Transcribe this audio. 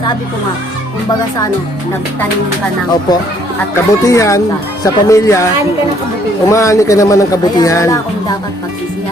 Sabi ko nga, kumbaga sa ano, nagtanim ka ng Opo. At Kabutihan sa pamilya, Ani ka ng kabutihan. umaani ka naman ng kabutihan. Kaya wala akong dapat pagsisihan.